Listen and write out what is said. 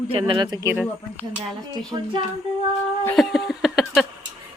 चंदनाचं किरण. आपण चंद्राला स्पेशल.